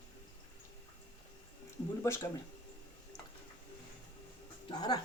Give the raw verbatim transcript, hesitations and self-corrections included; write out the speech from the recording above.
Бульбашками. Ара.